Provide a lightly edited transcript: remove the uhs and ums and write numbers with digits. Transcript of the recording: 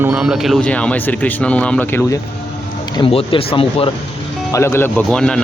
નામ લખેલું છે, આમાંય શ્રી કૃષ્ણનું નામ લખેલું છે. એમ 72 સ્તંભ ઉપર અલગ અલગ ભગવાનના.